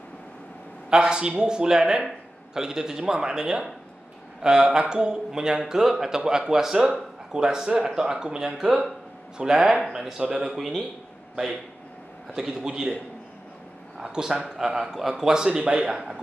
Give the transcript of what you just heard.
Ahsibu fulanan, kalau kita terjemah maknanya aku menyangka ataupun aku rasa atau aku menyangka fulan, maknanya saudaraku ini baik, atau kita puji dia. Aku rasa dia baik lah. Aku